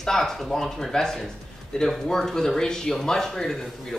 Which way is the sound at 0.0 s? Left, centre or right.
Centre.